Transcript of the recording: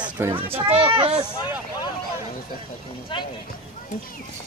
20 minutes.